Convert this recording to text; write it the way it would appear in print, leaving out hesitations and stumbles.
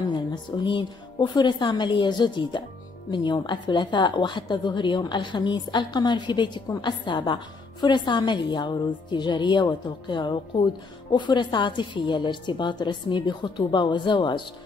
من المسؤولين وفرص عملية جديدة. من يوم الثلاثاء وحتى ظهر يوم الخميس القمر في بيتكم السابع، فرص عملية، عروض تجارية وتوقيع عقود، وفرص عاطفية لارتباط رسمي بخطوبة وزواج.